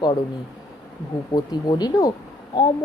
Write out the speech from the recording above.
করনি? ভূপতি বলিল,